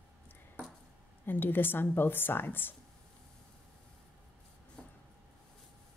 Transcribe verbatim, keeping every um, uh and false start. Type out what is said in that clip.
And do this on both sides.